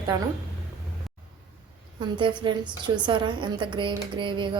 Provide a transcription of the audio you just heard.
అంతే ఫ్రెండ్స్, చూసారా ఎంత గ్రేవీ గ్రేవీగా.